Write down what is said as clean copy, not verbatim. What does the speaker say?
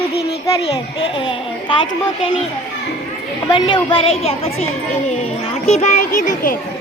સુધીની કરીએ. તે કાચબો તેની બંને ઊભા રહી ગયા. પછી હાથીભાઈએ કીધું કે.